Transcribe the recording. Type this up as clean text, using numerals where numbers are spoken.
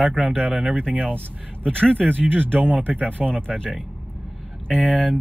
Background data and everything else. The truth is you just don't want to pick that phone up that day. And